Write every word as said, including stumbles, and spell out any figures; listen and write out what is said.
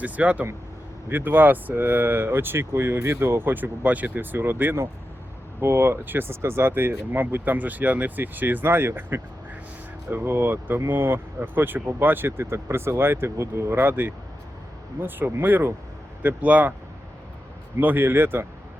Зі святом. Від вас е, очікую відео, хочу побачити всю родину. Бо, чесно сказати, мабуть, там же ж я не всіх ще й знаю. Вот, тому хочу побачити, так присилайте, буду радий. Ну що, миру, тепла, многие лета.